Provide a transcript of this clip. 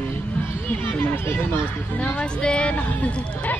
नमस्ते, नमस्ते। नमस्ते।